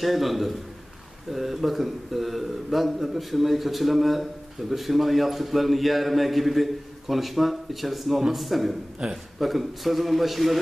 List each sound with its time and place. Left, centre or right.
0.0 s a man's voice: centre
9.0 s a man's voice: centre
9.4 s a man's voice: centre